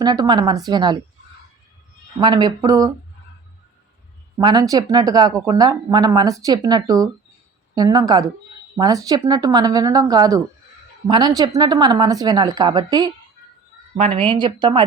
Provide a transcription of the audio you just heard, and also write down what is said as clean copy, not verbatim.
చెప్పినట్టు మన మనసు వినాలి. మనం ఎప్పుడు మనం చెప్పినట్టు కాకోకుండా మన మనసు చెప్పినట్టు వినడం కాదు, మనసు చెప్పినట్టు మనం వినడం కాదు, మనం చెప్పినట్టు మన మనసు వినాలి. కాబట్టి మనం ఏం చెప్తామో.